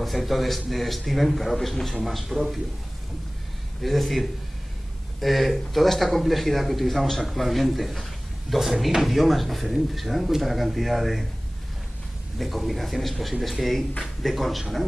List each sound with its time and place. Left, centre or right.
0.0 s speech: centre
3.8 s speech: centre
12.4 s speech: centre